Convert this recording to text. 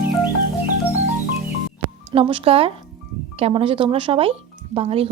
নমস্কার, কেমন আছো তোমরা সবাই? বাঙালি।